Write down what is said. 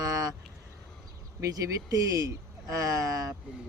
มีชีวิตที่